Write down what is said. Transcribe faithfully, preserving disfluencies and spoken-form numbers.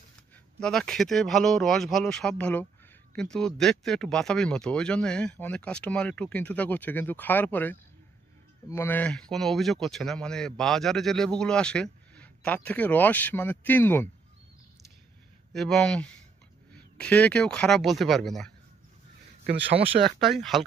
দাদা খেতে ভালো, রস ভালো, সব ভালো, কিন্তু দেখতে একটু বাতাবি মতো, ওই জন্যে অনেক কাস্টমার একটু কিন্তুতা করছে, কিন্তু খাওয়ার পরে মানে কোনো অভিযোগ করছে না। মানে বাজারে যে লেবুগুলো আসে তার থেকে রস মানে তিন গুণ, এবং খেয়ে কেউ খারাপ বলতে পারবে না। কিন্তু সমস্যা একটাই, হালকা।